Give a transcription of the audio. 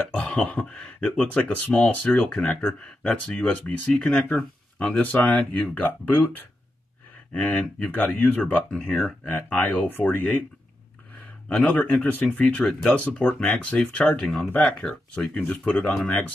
It looks like a small serial connector. That's the USB-C connector. On this side, you've got boot, and you've got a user button here at IO48. Another interesting feature, it does support MagSafe charging on the back here. So you can just put it on a